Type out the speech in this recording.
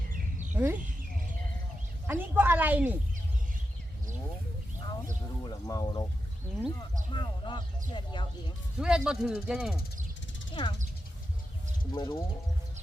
เฮ้ย อันนี้ก็อะไรนี่ โอ้ จะไปรู้ละเมาเนาะ อืม เมาเนาะเชื่อเดียวเอง ช่วยบ่ถือจ้ะนี่ อิหยัง ไม่รู้